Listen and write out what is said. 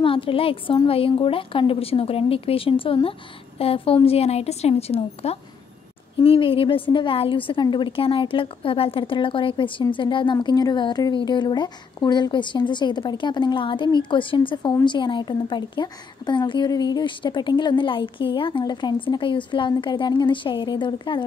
മാത്രമല്ല X one വൈയും കൂടെ കണ്ടുപിടിച്ച് നോക്കുക. രണ്ട് ഇക്വേഷൻസും ഒന്ന് ഫോം ചെയ്യാനായിട്ട് ശ്രമിച്ച് നോക്കുക. ഇനി വേരിയബിൾസിന്റെ വാല്യൂസ് കണ്ടുപിടിക്കാനായിട്ടുള്ള പലതരത്തിലുള്ള കുറേ ക്വസ്റ്റ്യൻസ് ഉണ്ട്. അത് നമുക്കിനിയൊരു വേറൊരു വീഡിയോയിലൂടെ കൂടുതൽ ക്വസ്റ്റ്യൻസ് ചെയ്ത് പഠിക്കാം. അപ്പോൾ നിങ്ങൾ ആദ്യം ഈ ക്വസ്റ്റ്യൻസ് ഫോം ചെയ്യാനായിട്ടൊന്ന് പഠിക്കുക. അപ്പോൾ നിങ്ങൾക്ക് ഈ ഒരു വീഡിയോ ഇഷ്ടപ്പെട്ടെങ്കിൽ ഒന്ന് ലൈക്ക് ചെയ്യുക. നിങ്ങളുടെ ഫ്രണ്ട്സിനൊക്കെ യൂസ്ഫുൾ ആവുമെന്ന് കരുതുകയാണെങ്കിൽ ഒന്ന് ഷെയർ ചെയ്ത് കൊടുക്കുക.